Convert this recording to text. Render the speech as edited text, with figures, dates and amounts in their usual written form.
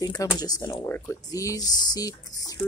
Think I'm just gonna work with these see-through.